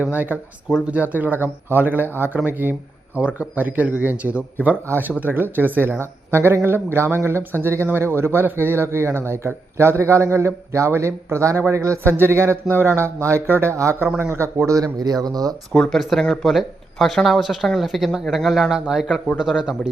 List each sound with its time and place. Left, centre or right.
0.0 s a man's voice: right
14.9 s speech: right
15.7 s speech: centre